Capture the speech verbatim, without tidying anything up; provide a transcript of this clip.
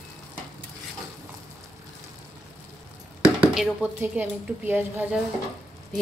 এর ওপর থেকে আমি একটু পেঁয়াজ ভাজা।